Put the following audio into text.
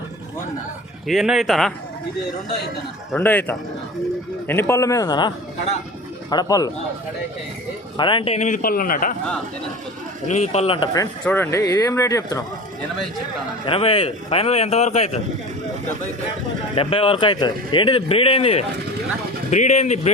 ఇది ఎన్నో అవుతానా? ఇది రెండో అవుతానా. రెండో అవుతా. ఎన్ని పళ్ళ మీద ఉందనా? కడపళ్ళు. కడ అంటే 8 పళ్ళు అన్నట. 8 పళ్ళు అంట ఫ్రెండ్స్, చూడండి. ఇది ఏం రేట్ చెప్తున్నాం? 80 చెప్తాను. 85. ఫైనల్ ఎంతవరకు అవుతుంది? 70 వరకు అవుతుంది. ఏంటిది బ్రీడ్ ఏంది? ఇది బ్రీడ్ ఏంది?